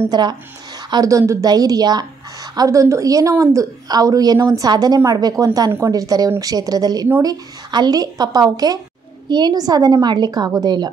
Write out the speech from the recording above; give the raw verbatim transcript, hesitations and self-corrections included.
ಒಂಥರ ಅವ್ರದ್ದೊಂದು ಧೈರ್ಯ, ಅವ್ರದ್ದೊಂದು ಏನೋ ಒಂದು, ಅವರು ಏನೋ ಒಂದು ಸಾಧನೆ ಮಾಡಬೇಕು ಅಂತ ಅಂದ್ಕೊಂಡಿರ್ತಾರೆ ಒಂದು ಕ್ಷೇತ್ರದಲ್ಲಿ. ನೋಡಿ, ಅಲ್ಲಿ ಪಾಪ ಅವಕ್ಕೆ ಏನೂ ಸಾಧನೆ ಮಾಡ್ಲಿಕ್ಕೆ ಆಗೋದೇ ಇಲ್ಲ.